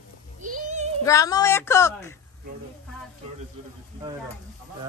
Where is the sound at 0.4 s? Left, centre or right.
Right.